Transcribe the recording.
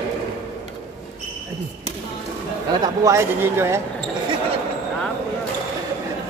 Kalau tak buat eh, jadi enjoy eh. Apa lah.